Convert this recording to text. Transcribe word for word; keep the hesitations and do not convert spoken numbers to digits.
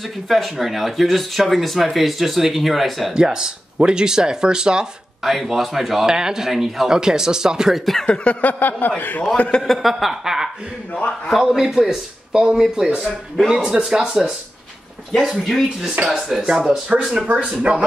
Is a confession right now. Like, you're just shoving this in my face just so they can hear what I said. Yes. What did you say? First off? I lost my job. And? And I need help. Okay, so stop right there. Oh my god, dude. Can you not act Follow me, please. Follow me, please. Like, we no. need to discuss this. Yes, we do need to discuss this. Grab this. Person to person. No,